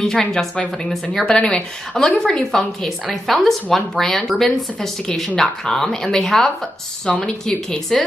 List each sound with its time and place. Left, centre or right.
0.0 s a woman's voice: centre
7.1 s speech: centre